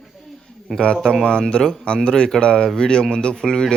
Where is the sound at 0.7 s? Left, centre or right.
Centre.